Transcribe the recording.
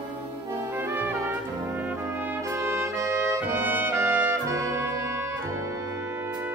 (no speech)